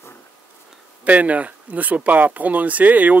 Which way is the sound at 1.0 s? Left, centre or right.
Right.